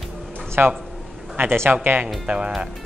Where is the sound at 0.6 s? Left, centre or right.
Right.